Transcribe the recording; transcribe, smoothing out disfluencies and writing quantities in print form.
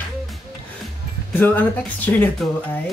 So, ang texture nito ay